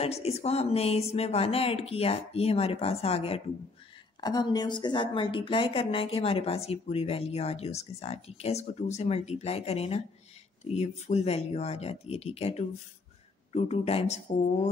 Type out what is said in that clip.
इसको हमने इसमें 1 ऐड किया, ये हमारे पास आ गया 2। अब हमने उसके साथ मल्टीप्लाई करना है कि हमारे पास ये पूरी वैल्यू आ जाए उसके साथ, ठीक है। इसको 2 से मल्टीप्लाई करें ना तो ये फुल वैल्यू आ जाती है, ठीक है। 2 2 2 टाइम्स 4।